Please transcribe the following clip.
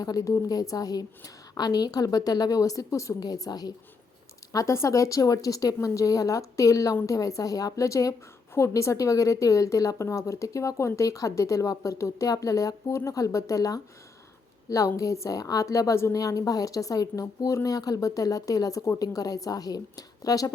पाण्याखाली धुवून घ्यायचं आहे आणि खलबत्त्याला व्यवस्थित पुसून घ्यायचं आहे. आता सगळ्यात शेवटची स्टेप म्हणजे याला तेल लावून ठेवायचं आहे. आपलं जे फोडणीसाठी वगैरे तेल आपण वापरतो किंवा कोणतेही खाद्यतेल वापरतो ते आपल्याला या पूर्ण खलबत्त्याला लावून घ्यायचं आहे. आतल्या बाजूने आणि बाहेरच्या साईडनं पूर्ण या खलबत्त्याला तेलाचं कोटिंग करायचं आहे. तर अशा.